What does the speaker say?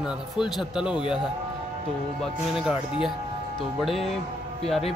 था, फुल छत्तल हो गया था, तो बाकी मैंने काट दिया। तो बड़े प्यारे।